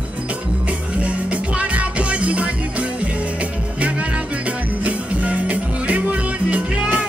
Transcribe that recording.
Mwana gwe okimanyi gwe njagala gwe gali oli bulungi nnyo.